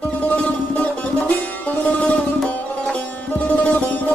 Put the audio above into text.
(no speech)